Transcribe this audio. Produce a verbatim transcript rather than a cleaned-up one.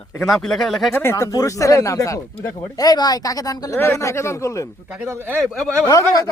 এখানে নাম কি লেখা লেখা এখানে? তো পুরুষ ছেলের নাম স্যার। দেখো, তুমি দেখো বাড়ি। এই ভাই, কাকে দান করলে দেখো না একটু। কাকে দান করলেন? কাকে দান? এই, এই, এই, এই, এই,